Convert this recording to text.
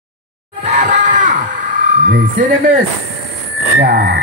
Di sini miss. Ya.